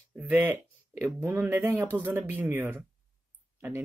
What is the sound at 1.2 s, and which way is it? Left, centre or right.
Speech, right.